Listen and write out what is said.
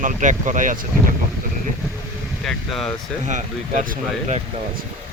Track করাই আছে দুটা কবুতরেরই। ট্যাগ দেওয়া আছে। হ্যাঁ, পার্সোনাল দুইটারই পায়ে। ট্র্যাক দেওয়া আছে।